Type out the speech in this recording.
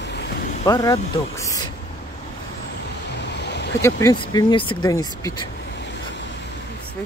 Парадокс. Хотя, в принципе, мне всегда не спит. В своей